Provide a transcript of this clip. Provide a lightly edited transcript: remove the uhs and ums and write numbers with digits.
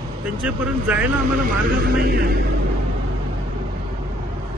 त्यांच्यापर्यंत जायला आम्हाला मार्गच नाही आहे.